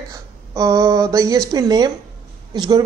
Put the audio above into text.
The ESP name is going to